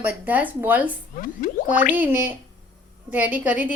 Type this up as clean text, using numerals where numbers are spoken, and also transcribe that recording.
બધા જ બોલ્સ કરીને રેડી કરી.